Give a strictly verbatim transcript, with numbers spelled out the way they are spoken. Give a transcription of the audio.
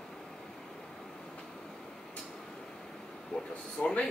What does this all mean?